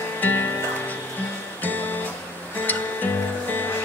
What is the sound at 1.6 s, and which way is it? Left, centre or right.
Music, left.